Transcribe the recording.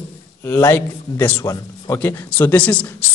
like this one. Okay, so this is.